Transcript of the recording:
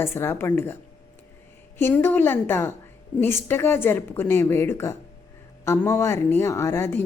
దసరా పండుగ హిందువులంతా నిష్టగా జరుపుకునే వేడుక. అమ్మవారిని.